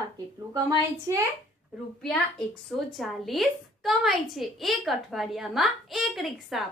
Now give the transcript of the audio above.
કેટલું કમાય છે? રૂપિયા 140 કમાય છે. એક અઠવાડિયામાં એક રિક્ષા.